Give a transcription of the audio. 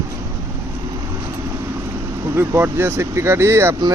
খুবই গর্জিয়াস একটি গাড়ি।